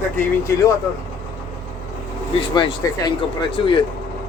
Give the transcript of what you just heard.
Такий вентилятор. Більш-менш тихенько працює.